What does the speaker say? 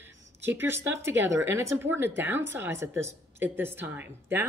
Keep your stuff together. And it's important to downsize at this time.